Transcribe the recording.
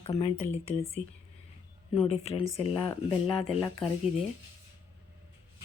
ಕಮೆಂಟಲ್ಲಿ ತಿಳಿಸಿ. ನೋಡಿ ಫ್ರೆಂಡ್ಸ್, ಎಲ್ಲ ಬೆಲ್ಲ ಅದೆಲ್ಲ ಕರಗಿದೆ.